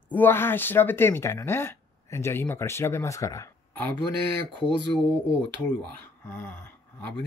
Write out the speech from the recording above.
うわー、調べてみたいなね。じゃあ今から調べますから。危ねえ、構図 OO 取るわ。ああ、危ね。